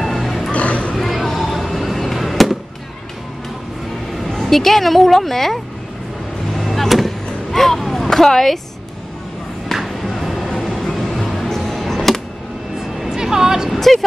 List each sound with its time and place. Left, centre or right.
0.0 s music: centre
0.5 s a sound: left
0.9 s a sound: centre
2.1 s fireworks: centre
4.3 s speech: centre
6.5 s vehicle: centre
7.8 s a sound: centre
8.1 s speech: centre
9.8 s a sound: centre
10.6 s vehicle: centre
11.4 s music: centre
13.1 s vehicle: centre